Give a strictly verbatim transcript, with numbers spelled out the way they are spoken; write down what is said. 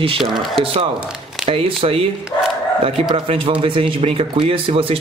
De chama. Pessoal, é isso aí. Daqui pra frente vamos ver se a gente brinca com isso. Se vocês